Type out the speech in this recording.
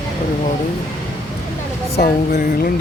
ഒരുപാട് സൗകര്യങ്ങളുണ്ട്.